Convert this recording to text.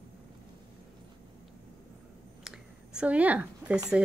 So yeah, this